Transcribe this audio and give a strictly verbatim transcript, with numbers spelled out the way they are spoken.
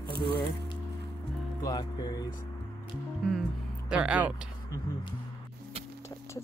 Everywhere. Blackberries. Mm, they're out. Mm-hmm. To